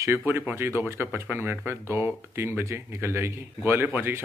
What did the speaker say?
शिवपुरी पहुंचेगी 2:55 पर, 2-3 बजे निकल जाएगी। ग्वालियर पहुंचेगी।